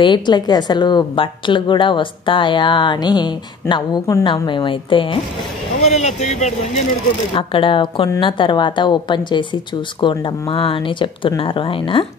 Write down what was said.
రేట్లకి అసలు బట్టలు కూడా వస్తాయా అని నవ్వుకున్నాం మేమైతే. అక్కడ కొన్న తర్వాత ఓపెన్ చేసి చూసుకోండమ్మా అని చెప్తున్నారు ఆయన.